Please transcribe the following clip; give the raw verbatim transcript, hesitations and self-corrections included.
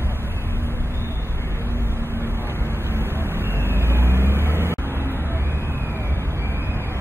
(no speech)